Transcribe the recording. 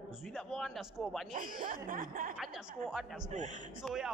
Zwila bo underscore baningi, underscore underscore. So yeah.